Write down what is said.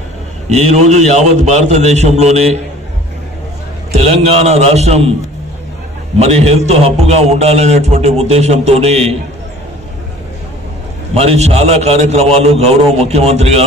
ఈరోజు యావత్ భారతదేశంలోనే తెలంగాణ రాష్ట్రం మరి హెల్త్ హబ్గా ఉండాలనేటువంటి ఉద్దేశంతో మరి చాలా కార్యక్రమాలు గౌరవ ముఖ్యమంత్రి గారు.